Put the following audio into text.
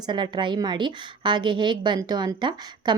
ಸಲ ಟ್ರೈ ಮಾಡಿ, ಹಾಗೆ ಹೇಗೆ ಬಂತು ಅಂತ.